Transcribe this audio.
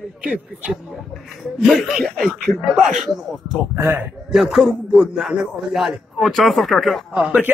Keebka jabiya markii ay kirbaash noqoto yaan kor ugu boodnaa annaga odayaale. Oo jaartarka ka. Markii.